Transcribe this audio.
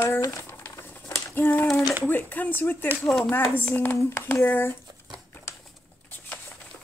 And it comes with this little magazine here.